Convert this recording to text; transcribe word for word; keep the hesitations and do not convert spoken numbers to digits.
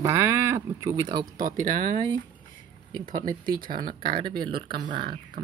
បាទមកជួបវីដេអូបន្តទៀតហើយយើងថតនាទីច្រើនណាស់កើតវាលុតកាមេរ៉ា។